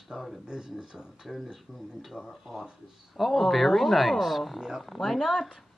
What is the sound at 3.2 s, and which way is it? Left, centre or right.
Speech, centre.